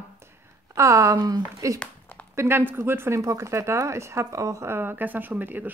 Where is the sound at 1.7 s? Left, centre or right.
Left.